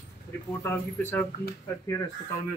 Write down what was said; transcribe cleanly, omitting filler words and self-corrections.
Report आओगी पेशाब की और फिर अस्पताल में।